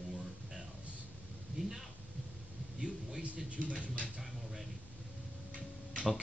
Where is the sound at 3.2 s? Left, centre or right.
Right.